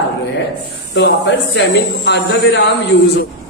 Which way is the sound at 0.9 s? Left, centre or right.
Left.